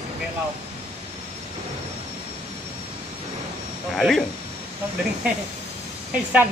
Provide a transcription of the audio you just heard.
เมตรเรา หาเรื่อง ต้องดึงให้สั้น